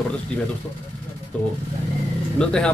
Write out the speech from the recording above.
ज़बरदस्त टीम है दोस्तों। तो मिलते हैं।